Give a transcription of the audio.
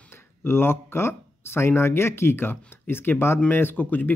Lock का sign आ गया की का। इसके बाद मैं इसको कुछ भी